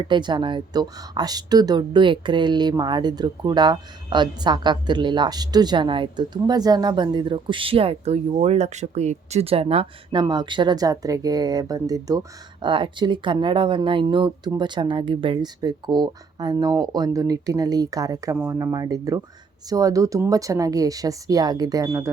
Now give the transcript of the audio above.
ಜನ ಇತ್ತು. ಅಷ್ಟು ದೊಡ್ಡ ಎಕರೆಯಲ್ಲಿ ಮಾಡಿದರೂ ಕೂಡ ಅದು ಸಾಕಾಗ್ತಿರಲಿಲ್ಲ, ಅಷ್ಟು ಜನ ಇತ್ತು. ತುಂಬ ಜನ ಬಂದಿದ್ದರು, ಖುಷಿ ಆಯಿತು. 7 ಲಕ್ಷಕ್ಕೂ ಹೆಚ್ಚು ಜನ ನಮ್ಮ ಅಕ್ಷರ ಜಾತ್ರೆಗೆ ಬಂದಿದ್ದು. ಆ್ಯಕ್ಚುಲಿ ಕನ್ನಡವನ್ನು ಇನ್ನೂ ತುಂಬ ಚೆನ್ನಾಗಿ ಬೆಳೆಸ್ಬೇಕು ಅನ್ನೋ ಒಂದು ನಿಟ್ಟಿನಲ್ಲಿ ಈ ಕಾರ್ಯಕ್ರಮವನ್ನು ಮಾಡಿದರು. ಸೊ ಅದು ತುಂಬ ಚೆನ್ನಾಗಿ ಯಶಸ್ವಿ ಆಗಿದೆ ಅನ್ನೋದನ್ನು.